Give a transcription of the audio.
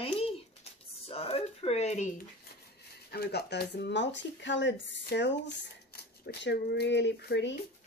So pretty. And we've got those multicolored cells, which are really pretty.